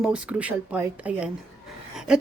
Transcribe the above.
Most crucial part, ayan. Ito.